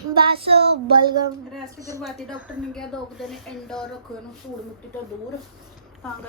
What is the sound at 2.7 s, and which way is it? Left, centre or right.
A woman's voice, centre.